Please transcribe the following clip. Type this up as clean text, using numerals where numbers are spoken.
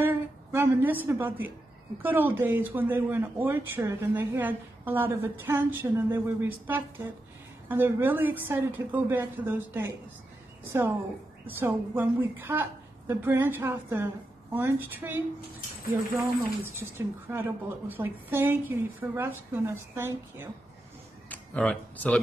They're reminiscent about the good old days when they were an orchard and they had a lot of attention and they were respected. And they're really excited to go back to those days. So when we cut the branch off the orange tree, the aroma was just incredible. It was like, thank you for rescuing us, thank you. All right, so let